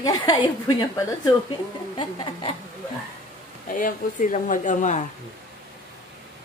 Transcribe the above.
Ayaw po niya palusungin. Ayan po silang mag-ama.